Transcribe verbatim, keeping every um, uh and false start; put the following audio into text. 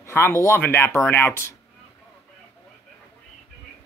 I'm loving that burnout.